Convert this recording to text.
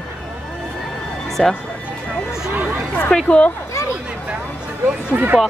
So it's pretty cool. You can keep walking.